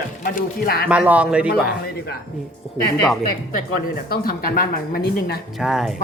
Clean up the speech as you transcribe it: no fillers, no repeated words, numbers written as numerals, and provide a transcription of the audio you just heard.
มาดูที่ร้าน มาลองเลยดีกว่า มาลองเลยดีกว่า นี่โอ้โหดูดอกดิ แต่ก่อนอื่นเนี่ยต้องทำการบ้านมานิดนึงนะ ใช่